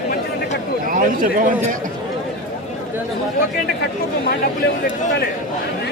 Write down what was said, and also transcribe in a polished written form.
మంచిదంటే కట్టు. ఓకే అంటే కట్టుకోపో, మా డబ్బులు ఏముంది ఎక్కుతాలే.